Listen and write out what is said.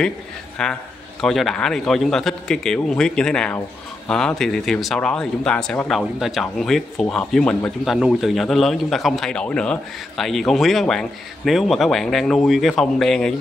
Huyết ha, coi cho đã đi, coi chúng ta thích cái kiểu con huyết như thế nào. Đó, thì sau đó thì chúng ta sẽ bắt đầu chúng ta chọn con huyết phù hợp với mình và chúng ta nuôi từ nhỏ tới lớn, chúng ta không thay đổi nữa. Tại vì con huyết các bạn, nếu mà các bạn đang nuôi cái phong đen.